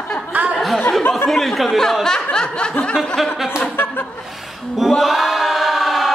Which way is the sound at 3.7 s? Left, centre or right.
Left.